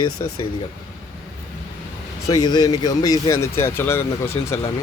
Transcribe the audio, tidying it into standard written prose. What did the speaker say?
தேச செய்திகள். ஸோ இது இன்றைக்கி ரொம்ப ஈஸியாக இருந்துச்சு ஆக்சுவலாக இந்த கொஸ்டின்ஸ் எல்லாமே.